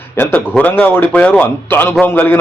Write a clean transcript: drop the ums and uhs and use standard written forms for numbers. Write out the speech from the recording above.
ఎంత ఘోరంగా ఓడిపోయారు. అంత అనుభవం కలిగిన.